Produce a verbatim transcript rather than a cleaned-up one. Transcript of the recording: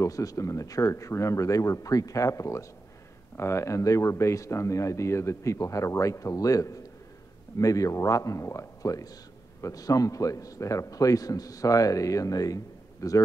System in the church. Remember, they were pre-capitalist, uh, and they were based on the idea that people had a right to live, maybe a rotten place, but some place. They had a place in society, and they deserved.